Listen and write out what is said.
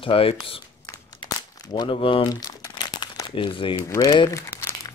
Types. One of them is a red.